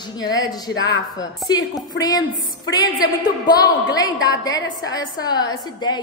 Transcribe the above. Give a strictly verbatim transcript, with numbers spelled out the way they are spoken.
Né, de girafa. Circo, Friends. Friends é muito bom. Glenda, adere essa, essa, essa ideia.